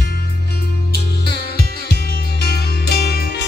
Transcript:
(no speech)